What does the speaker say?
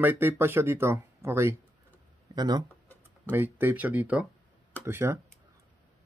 May tape pa siya dito. Okay. Yan o. May tape siya dito. Ito siya.